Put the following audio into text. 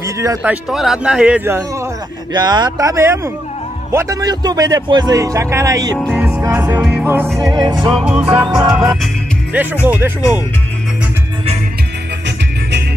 O vídeo já tá estourado na rede, já. Já tá mesmo. Bota no YouTube aí depois aí, Jacaraípe. Deixa o gol, deixa o gol.